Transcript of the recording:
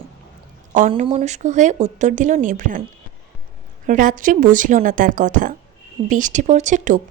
অন্যমনস্ক হয়ে উত্তর দিল নিভ্রান। রাত্রি বুঝল না তার কথা। বৃষ্টি পড়ছে টুপ।